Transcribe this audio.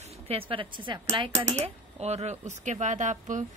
Face पर अच्छे से अप्लाई करिए और उसके बाद आप।